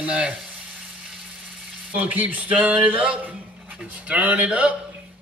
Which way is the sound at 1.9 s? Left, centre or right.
Right.